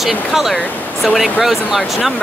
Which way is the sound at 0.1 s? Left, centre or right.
Centre.